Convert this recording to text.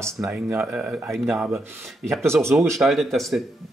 Eingabe. Ich habe das auch so gestaltet, dass der